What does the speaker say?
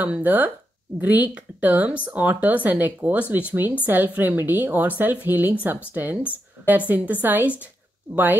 From the Greek terms autos and ekos, which means self-remedy or self-healing substance. They are synthesized by